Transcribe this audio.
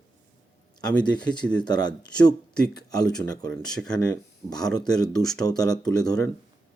আমি দেখেছি যে তারা যৌক্তিক আলোচনা করেন, সেখানে ভারতের দোষটাও তারা তুলে ধরেন।